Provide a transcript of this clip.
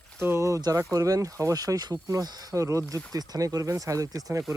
তো যারা করবেন অবশ্যই শুকনো রোদযুক্ত স্থানে করবেন, ছায়াযুক্ত স্থানে করবেন।